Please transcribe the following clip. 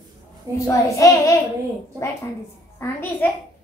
Sorry, ए ए बैठ शांति से, शांति से।